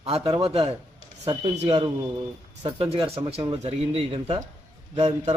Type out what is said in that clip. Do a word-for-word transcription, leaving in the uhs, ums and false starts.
ఆ తర్వాత సర్పంచ్ గారు సర్పంచ్ గారి సమక్షంలో జరిగింది ఇదంతా. దాని తర్వాత.